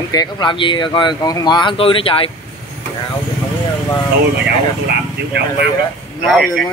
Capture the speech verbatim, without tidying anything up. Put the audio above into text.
Ông Kiệt ông làm gì còn, còn mò hơn tôi nữa trời. Tôi mà nhậu tôi làm chịu nhậu mau đó. Mau.